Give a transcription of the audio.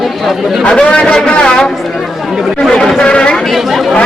అదేవిధంగా.